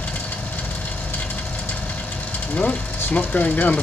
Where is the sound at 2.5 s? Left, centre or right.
Left.